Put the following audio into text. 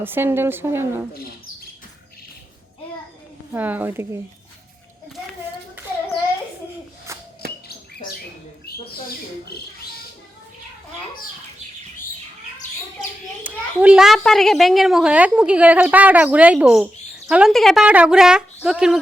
Sandal সরানো। হ্যাঁ, ওইদিকে। ও লাভ পারে ব্যাঙের মুখ এক মুখি করে খালি পাওটা ঘুরাইবো। হলন থেকে পাওটা ঘুরা দক্ষিণ মুখী।